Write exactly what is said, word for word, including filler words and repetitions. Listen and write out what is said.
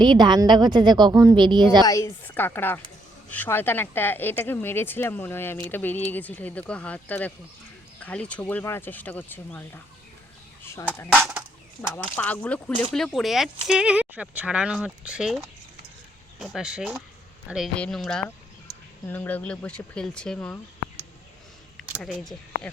এই ধান্দা করছে যে কখন বেরিয়ে যাবে। গাইস, কাঁকড়া শয়তান একটা, এটাকে মেরেছিলাম মনে হয় আমি, এটা বেরিয়ে গেছিলো। এই দেখো হাতটা দেখো, খালি ছোবল মারার চেষ্টা করছে মালটা, শয়তান। বাবা, পাগুলো খুলে খুলে পড়ে যাচ্ছে। সব ছাড়ানো হচ্ছে এপাশে। আর এই যে নোংরা নোংরাগুলো বসে ফেলছে মা। আর এই যে।